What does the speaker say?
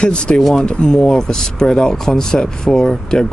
Kids, they want more of a spread out concept for their